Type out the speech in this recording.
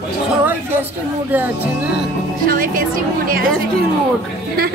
সবাই ফেস্টিভ মুডে আছে না? সবাই ফেস্টিভ মুডে আছে। Festive mood.